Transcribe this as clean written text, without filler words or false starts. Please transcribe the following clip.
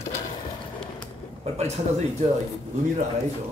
빨리빨리 찾아서 이제 의미를 알아야죠.